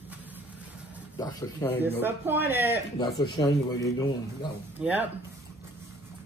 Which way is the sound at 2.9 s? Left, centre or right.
Centre.